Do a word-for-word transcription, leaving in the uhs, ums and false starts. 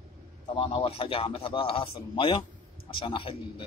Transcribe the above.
طبعا أول حاجة هعملها بقى هقفل المية عشان أحل.